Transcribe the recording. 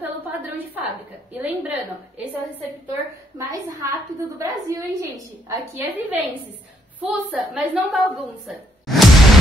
Pelo padrão de fábrica. E lembrando, esse é o receptor mais rápido do Brasil, hein, gente? Aqui é Vivensis. Fuça, mas não bagunça.